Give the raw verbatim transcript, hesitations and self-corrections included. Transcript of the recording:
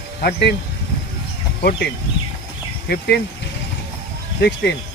Thirteen, fourteen, fifteen, sixteen.